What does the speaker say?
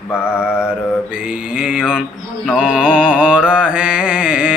12 রবিউন নূর হে।